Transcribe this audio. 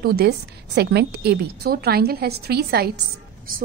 To this segment AB. So triangle has three sides.